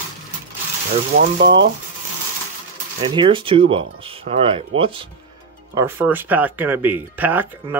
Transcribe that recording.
There's one ball. And here's two balls. All right, what's our first pack going to be? Pack